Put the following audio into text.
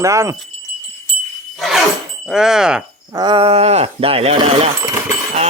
ดัง เออ ได้แล้ว ได้แล้ว